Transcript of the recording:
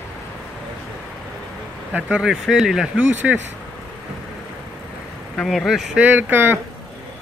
La Torre Eiffel y las luces. Estamos re cerca.